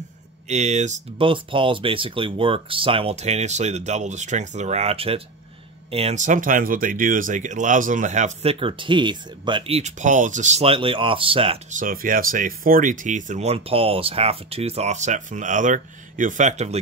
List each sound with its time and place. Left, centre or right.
0.5 s speech: right